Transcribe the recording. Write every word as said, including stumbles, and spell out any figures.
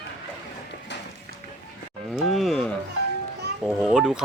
อืม โอ้โห ดู